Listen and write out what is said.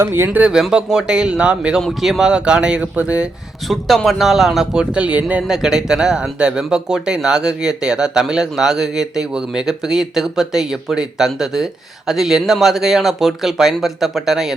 இன்று வெம்பக்கோட்டையில் நாம் மிக முக்கியமாக காண இருப்பது சுட்ட மண்ணால் ஆன பொருட்கள் என்னென்ன கிடைத்தன, அந்த வெம்பக்கோட்டை நாகரிகத்தை, அதாவது தமிழர் நாகரிகத்தை ஒரு மிகப்பெரிய திருப்பத்தை எப்படி தந்தது, அதில் என்ன மாதிரியான பொருட்கள் பயன்படுத்தப்பட்டன.